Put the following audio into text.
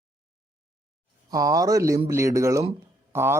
6 limb ലീഡുകളും 6.